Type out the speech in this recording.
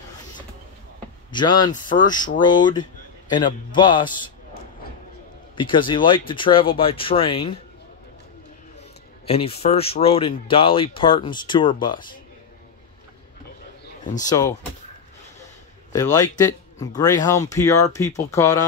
John first rode in a bus because he liked to travel by train, and he first rode in Dolly Parton's tour bus. And so they liked it, and Greyhound PR people caught on.